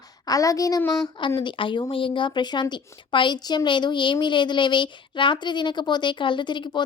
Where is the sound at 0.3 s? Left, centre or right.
Left.